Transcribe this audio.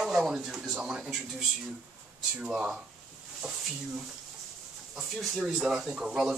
What I want to do is I want to introduce you to a few theories that I think are relevant.